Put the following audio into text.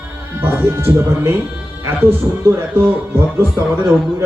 বাজে কিছু ব্যাপার নেই। এত সুন্দর, এত ভদ্রস্থ আমাদের অগ্নিরা।